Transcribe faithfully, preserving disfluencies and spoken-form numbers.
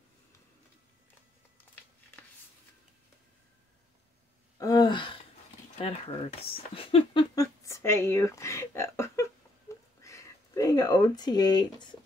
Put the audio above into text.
Ugh, that hurts. I tell you, being an O T eight.